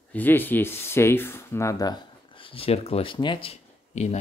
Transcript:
Здесь есть сейф, надо зеркало снять и